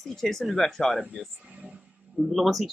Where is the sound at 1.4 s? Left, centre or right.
Right.